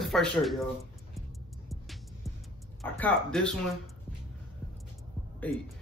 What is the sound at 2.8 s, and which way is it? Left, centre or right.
Speech, centre.